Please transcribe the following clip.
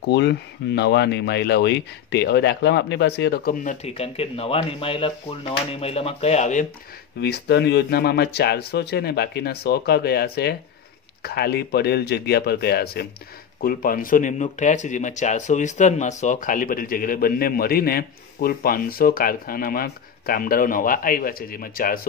કુલ નવા નિમાયેલા હોય તે. હવે દાખલામાં આપણી પાસે એ રકમ નથી, કારણ કે નવા નિમાયેલા, કુલ નવા નિમાયેલામાં કયા આવે? વિસ્તરણ યોજનામાં આમાં 400 છે ને બાકીના 100 કા ગયા છે? ખાલી પડેલ જગ્યા પર ગયા છે. કુલ 500 નિમણૂક થયા છે, જેમાં 400 વિસ્તરણમાં, 100 ખાલી પડેલ જગ્યા, બંને મળીને કુલ 500 કારખાનામાં કામદારો નવા આવ્યા છે, જેમાં 400.